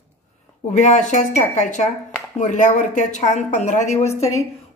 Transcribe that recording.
उभ्या अशाच टाकायच्या, मुरल्यावर त्या छान 15 दिवस तरी.